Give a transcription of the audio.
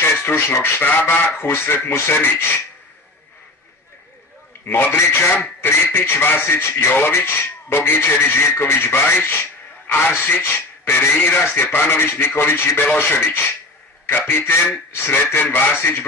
Stručnog štaba Husret Musemić. Modriča, Tripić, Vasić, Jolović, Bogićević, Živković, Bajić, Arsić, Pereira, Stjepanović, Nikolić i Belošević. Kapiten Sreten Vasić.